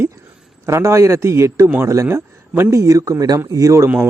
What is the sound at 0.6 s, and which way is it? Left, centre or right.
Speech, right.